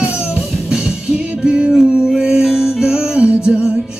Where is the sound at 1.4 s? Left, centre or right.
Centre.